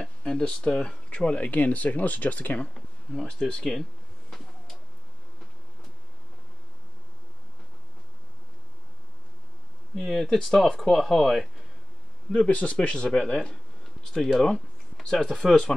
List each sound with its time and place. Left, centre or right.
0.2 s speech: centre
3.1 s speech: centre
9.9 s speech: centre
12.3 s speech: centre